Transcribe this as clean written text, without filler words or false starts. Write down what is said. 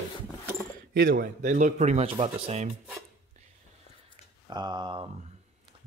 Either way, they look pretty much about the same.